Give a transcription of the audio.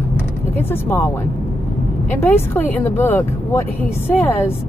It's a small one. And basically in the book, what he says